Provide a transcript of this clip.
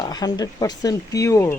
100% pure.